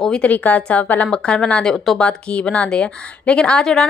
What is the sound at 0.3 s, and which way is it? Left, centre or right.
Speech, left.